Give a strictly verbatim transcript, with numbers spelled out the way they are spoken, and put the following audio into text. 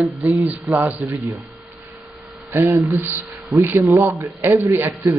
These plus the video. And this, we can log every activity.